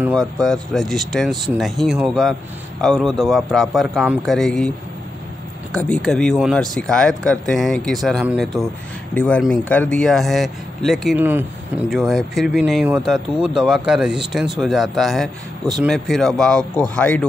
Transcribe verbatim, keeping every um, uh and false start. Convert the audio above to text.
जानवर पर रेजिस्टेंस नहीं होगा और वो दवा प्रॉपर काम करेगी। कभी कभी ओनर शिकायत करते हैं कि सर हमने तो डिवर्मिंग कर दिया है लेकिन जो है फिर भी नहीं होता, तो वो दवा का रेजिस्टेंस हो जाता है उसमें। फिर अब आपको हाई।